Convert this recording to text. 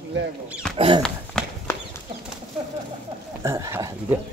ल्यू।